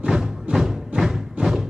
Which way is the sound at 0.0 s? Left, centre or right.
Centre.